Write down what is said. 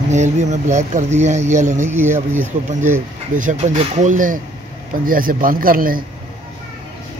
Nail भी हमने black कर दिए हैं, ये वाले नहीं किए। अब इसको पंजे बेशक पंजे खोल लें, पंजे ऐसे बंद कर लें।